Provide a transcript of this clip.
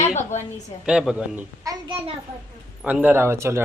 ભગવાનની છે. કયા ભગવાનની? અંદર આવે. ચલો.